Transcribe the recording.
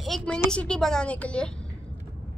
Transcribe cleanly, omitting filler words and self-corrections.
एक mini city बनाने के लिए।